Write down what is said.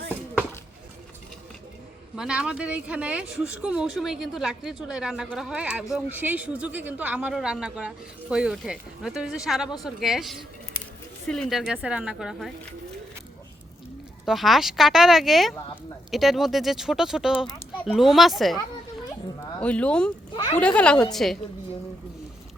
মানে আমাদের এইখানে শুষ্ক মৌসুমে কিন্তু লাকড়ির চুলায় রান্না করা হয় এবং সেই সুযোগে কিন্তু আমারও রান্না করা হয়ে ওঠে, নয়তো ওই যে সারা বছর গ্যাস সিলিন্ডার গ্যাসে রান্না করা হয়। তো হাঁস কাটার আগে এটার মধ্যে যে ছোট ছোট লোম আছে, ওই লোম পুড়ে ফেলা হচ্ছে।